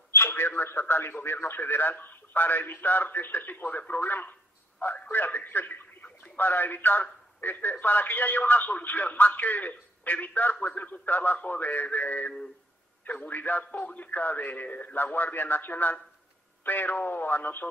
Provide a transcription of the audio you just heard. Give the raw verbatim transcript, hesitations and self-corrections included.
Gobierno estatal y gobierno federal, para evitar este tipo de problemas. Ah, cuídate, para evitar, este, para que ya haya una solución, más que evitar, pues es un trabajo de, de seguridad pública de la Guardia Nacional, pero a nosotros.